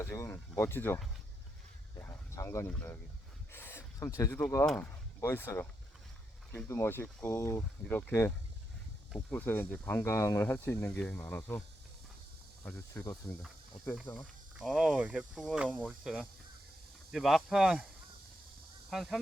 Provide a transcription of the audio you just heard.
지금 멋지죠? 야, 장관입니다, 여기. 참 제주도가 멋있어요. 길도 멋있고 이렇게 곳곳에 이제 관광을 할 수 있는 게 많아서 아주 즐겁습니다. 어때요, 희상아? 예쁘고 너무 멋있어요. 이제 막판 한